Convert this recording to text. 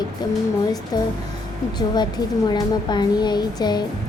એકદમ મસ્ત, જોવાથી જ મોઢામાં પાણી આવી જાય.